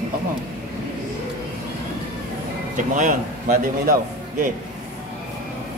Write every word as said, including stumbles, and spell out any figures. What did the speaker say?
Mo. Check mo ngayon. Body mo ilaw. Okay.